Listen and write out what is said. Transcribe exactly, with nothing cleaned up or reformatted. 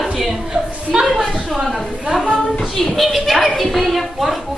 Ты, мышонок, замолчи, дам тебе я корку.